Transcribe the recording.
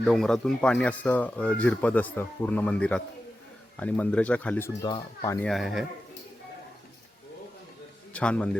डोंगरातून पाणी असं झिरपत असतं पूर्ण मंदिरात आणि मंदिराच्या खालीसुद्धा पाणी आहे. हे छान मंदिर.